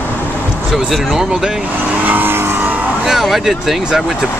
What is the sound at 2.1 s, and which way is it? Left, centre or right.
Vehicle, right.